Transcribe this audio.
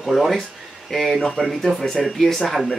Colores. Nos permite ofrecer piezas al mercado.